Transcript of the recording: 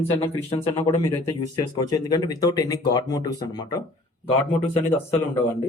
అయినా క్రిస్టియన్స్ అయినా కూడా మీరైతే యూస్ చేసుకోవచ్చు. ఎందుకంటే without any God motifs అనమాట. గాడ్ మోటివ్స్ అనేది అస్సలు ఉండవండి.